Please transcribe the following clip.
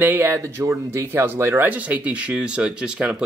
May add the Jordan decals later. I just hate these shoes, so it just kind of puts